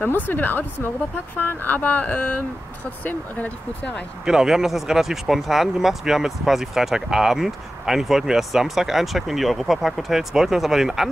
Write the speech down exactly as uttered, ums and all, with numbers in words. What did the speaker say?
Man muss mit dem Auto zum Europapark fahren, aber ähm, trotzdem relativ gut zu erreichen. Genau, wir haben das jetzt relativ spontan gemacht. Wir haben jetzt quasi Freitagabend. Eigentlich wollten wir erst Samstag einchecken in die Europapark-Hotels, wollten uns aber den